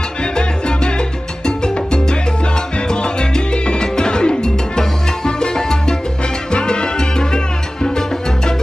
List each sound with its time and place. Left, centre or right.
0.2 s salsa music: left